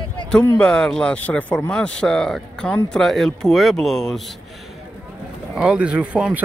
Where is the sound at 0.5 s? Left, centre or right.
Centre.